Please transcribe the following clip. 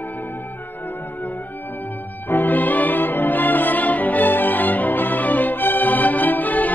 (no speech)